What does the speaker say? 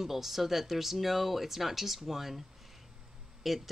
So that there's no, it's not just one.